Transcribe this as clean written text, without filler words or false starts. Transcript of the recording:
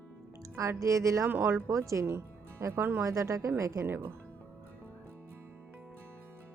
আর দিয়ে দিলাম অল্প চিনি। এখন ময়দাটাকে মেখে নেব।